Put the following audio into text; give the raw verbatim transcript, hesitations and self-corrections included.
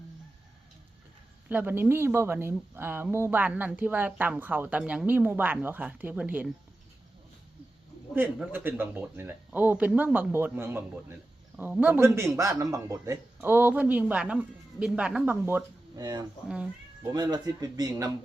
แล้วบัดนี้มีบ่บัดนี้อ่าหมู่บ้านนั่นที่ว่าตำเขาตำหยังมีหมู่บ้านบ่ค่ะ ที่เพิ่นเห็น เห็นมันก็เป็นบางบทนี่แหละ โอ้เป็นเมืองบางบด เมืองบางบทนี่แหละ โอ้เมืองบาง เพิ่นบิ่งบ้านน้ำบางบทเด้ โอ้เพิ่นวิ่งบาทน้ำบินบาทน้ำบางบด แม่น อืม บ่แม่นว่าสิไปบิ่งน้ำ